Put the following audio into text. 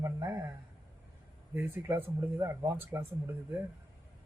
பண்ணேன். பேசிக் கிளாஸும் முடிஞ்சது, அட்வான்ஸ் கிளாஸும் முடிஞ்சது.